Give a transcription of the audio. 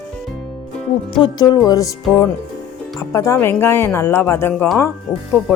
உப்புத்தூள் 1 spoon. அப்போ தான் வெங்காயம் நல்லா வதங்கும். உப்பு.